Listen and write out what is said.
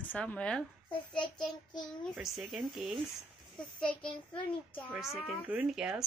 Samuel, First, Second Kings, First, Second Kings, First, Second Chronicles, First, Second Chronicles.